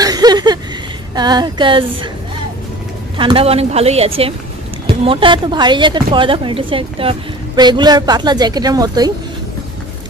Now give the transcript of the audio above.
Cause ঠান্ডা অনেক ভালোই আছে। মোটা এত ভারী জ্যাকেট পরা দেখুন, এটা হচ্ছে একটা রেগুলার পাতলা জ্যাকেটের মতোই।